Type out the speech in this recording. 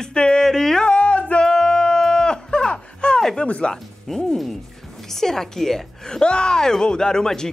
Misterioso! Ai, vamos lá. O que será que é? Ah, eu vou dar uma dica.